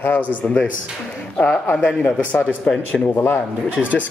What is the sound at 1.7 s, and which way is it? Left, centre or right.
Speech, left.